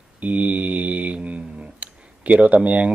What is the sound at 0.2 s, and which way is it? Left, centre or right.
Mantra, right.